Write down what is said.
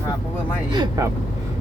พาวเวอร์ไหมอีก ครับ